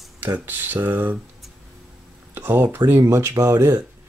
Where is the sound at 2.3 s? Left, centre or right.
Right.